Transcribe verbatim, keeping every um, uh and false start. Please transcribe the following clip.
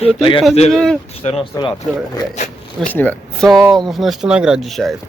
Tak jak ty, czternastolatki. Dobra, czekaj. Myślimy, co można jeszcze nagrać dzisiaj?